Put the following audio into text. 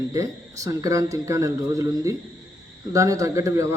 అంటే సంక్రాంతి ఇంకా నెల రోజులుంది, దానికి తగ్గట్టు వ్యవహారం.